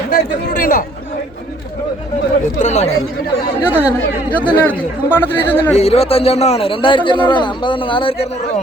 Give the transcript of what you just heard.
2200 രൂപയുണ്ടോ? എത്ര എണ്ണമാണ്? 25 എണ്ണം. 25 എണ്ണം. 2200 ആണ്. 2200 ആണ്. 50 എണ്ണം 4200 രൂപ.